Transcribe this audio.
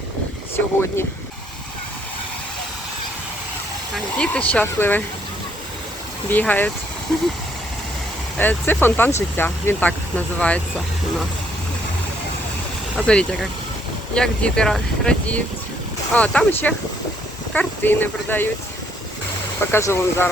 Сьогодні. А діти щасливі бігають. Це фонтан життя, він так називається у нас. А смотрите, як діти радіють. А там ще картини продають. Покажу вам зараз.